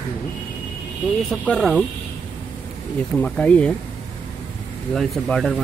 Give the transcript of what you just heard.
तो ये सब कर रहा हूँ। ये सब मकाई है, लाइन से बॉर्डर।